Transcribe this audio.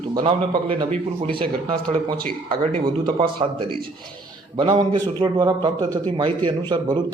બનાવને પગલે નબીપુર પોલીસે ઘટના સ્થળે પહોંચી આગળની વધુ તપાસ હાથ ધરી છે. બનાવ અંગે સૂત્રો દ્વારા પ્રાપ્ત થતી માહિતી અનુસાર ભરૂચ.